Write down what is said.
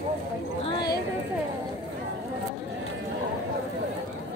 Ah, eso es.